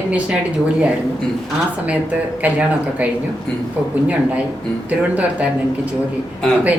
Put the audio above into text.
ടെക്നീഷ്യനായിട്ട് ജോലിയായിരുന്നു. ആ സമയത്ത് കല്യാണമൊക്കെ കഴിഞ്ഞു. ഇപ്പോൾ കുഞ്ഞുണ്ടായി. തിരുവനന്തപുരത്തായിരുന്നു എനിക്ക് ജോലി. അപ്പൊ.